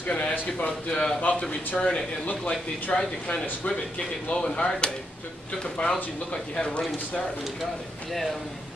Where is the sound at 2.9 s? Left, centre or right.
Left.